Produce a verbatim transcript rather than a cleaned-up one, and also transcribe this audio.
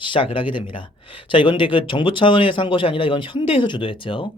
시작을 하게 됩니다. 자, 이건 근데 그 정부 차원에서 한 것이 아니라 이건 현대에서 주도했죠.